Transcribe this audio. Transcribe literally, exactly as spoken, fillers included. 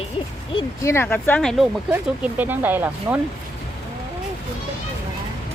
อีอีอีน่ะก็สั่งให้ลูกเมื่อคืนสูกินเป็นยังไงล่ะนน โอ้ยกินก็กินนะ